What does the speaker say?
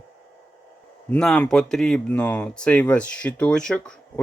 Нам потрібно цей весь щиточок.